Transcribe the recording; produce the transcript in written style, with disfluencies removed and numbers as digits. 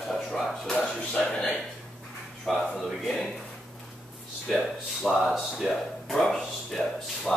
Touch right. So that's your second eight. Try it from the beginning. Step, slide, step, brush, step, slide.